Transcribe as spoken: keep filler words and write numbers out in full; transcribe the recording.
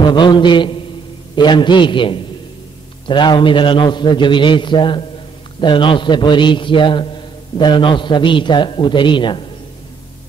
Profondi e antichi, traumi della nostra giovinezza, della nostra puerizia, della nostra vita uterina.